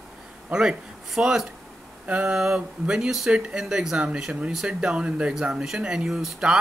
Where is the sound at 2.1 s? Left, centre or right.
Right; by 6.3 s centre.